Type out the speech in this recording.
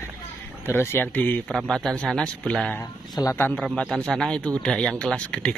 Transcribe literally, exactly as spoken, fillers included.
Terus yang di perempatan sana, sebelah selatan perempatan sana itu udah yang kelas gede.